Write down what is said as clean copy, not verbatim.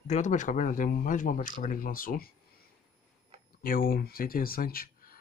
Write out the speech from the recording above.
Tem outra Batcaverna, tem mais de uma Batcaverna que lançou. É interessante.